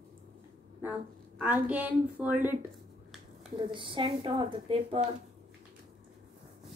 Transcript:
Now again fold it into the center of the paper.